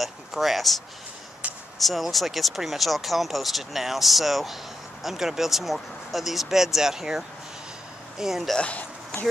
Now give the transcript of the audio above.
Grass. So it looks like it's pretty much all composted now. So I'm going to build some more of these beds out here. And here.